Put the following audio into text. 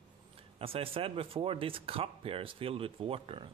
As I said before, this cup here is filled with water.